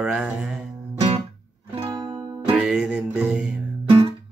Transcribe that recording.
Alright, pretty baby.